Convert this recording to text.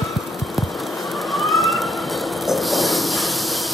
(no speech)